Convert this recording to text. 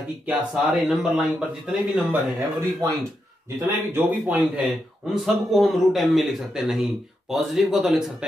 कि क्या सारे नंबर लाइन पर जितने भी नंबर हैं, एवरी पॉइंट, जितने भी जो भी पॉइंट है उन सबको हम रूट एम में लिख सकते हैं? नहीं, पॉजिटिव को तो लिख सकते हैं।